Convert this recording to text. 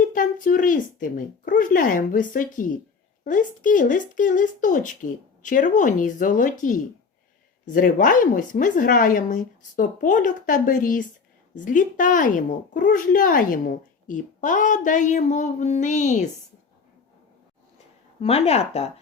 Танцюристи ми кружляємо в висоті. Листки, листки, листочки, червоні й золоті. Зриваємось ми з граями з топольок та беріз. Злітаємо, кружляємо і падаємо вниз. Малята,